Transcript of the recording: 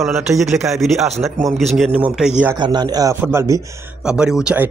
La te yëglekaay bi di AS nag moom gis ngeen ni moom tey ji yaakaar naa ne football bi bariwu ci ay.